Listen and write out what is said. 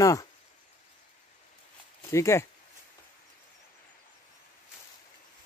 ना, ठीक है।